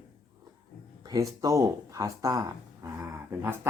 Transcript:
เพสโต้พาสต้า เป็นพาสต